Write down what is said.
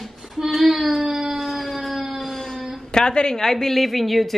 Catherine, I believe in you too.